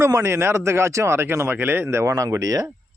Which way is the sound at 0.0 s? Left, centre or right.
Right.